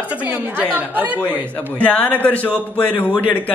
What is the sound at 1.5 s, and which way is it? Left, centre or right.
A man's voice, centre.